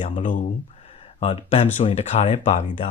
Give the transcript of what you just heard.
မလိုဘူး။အာ PAM ဆိုရင်တခါတည်းပါပြီးသား။